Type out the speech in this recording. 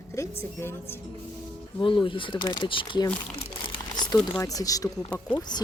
39. Вологі серветочки 120 штук в упаковці.